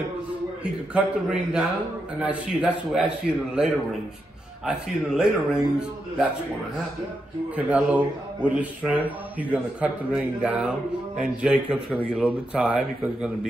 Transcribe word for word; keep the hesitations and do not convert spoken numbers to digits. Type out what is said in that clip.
He could cut the ring down, and I see that's the way I see it in the later rings. I see it in the later rings, that's going to happen. Canelo, with his strength, he's going to cut the ring down, and Jacob's going to get a little bit tired because he's going to be.